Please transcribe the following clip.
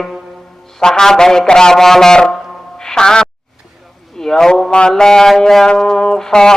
সাহাবায়ে কেরাম অলর শান। يوم لا ينفع.